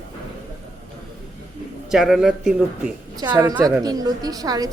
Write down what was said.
4 আনা 3 রত্তি, 4.5 আনা। 3 রতি, সাড়ে।